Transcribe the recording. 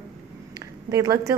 They look